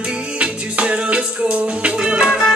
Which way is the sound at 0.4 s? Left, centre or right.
Right.